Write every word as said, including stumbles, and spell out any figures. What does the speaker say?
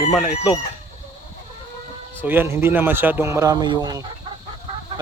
Lima na itlog. So yan, hindi na masyadong marami yung.